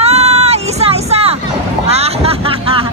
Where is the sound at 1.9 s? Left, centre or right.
Centre.